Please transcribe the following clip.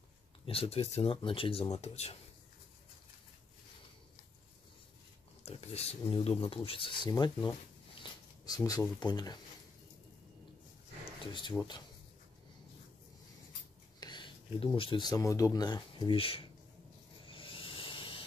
И, соответственно, начать заматывать. Так, здесь неудобно получится снимать, но смысл вы поняли. То есть вот. Я думаю, что это самая удобная вещь.